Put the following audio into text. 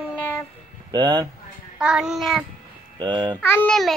Anne. Ben. Anne. Ben. Annemi.